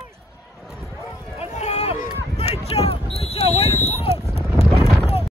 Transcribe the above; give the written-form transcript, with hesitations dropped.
Great job! Great job! Way to close! Way to close!